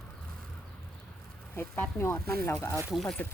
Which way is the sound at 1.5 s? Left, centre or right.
Left.